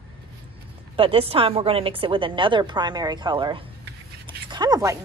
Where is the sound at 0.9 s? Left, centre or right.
Centre.